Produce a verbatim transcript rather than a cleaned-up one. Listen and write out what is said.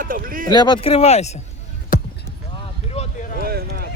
Глеб, открывайся. Вперед играй.